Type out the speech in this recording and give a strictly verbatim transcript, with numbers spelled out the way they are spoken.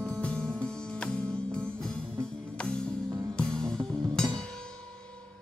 (no speech)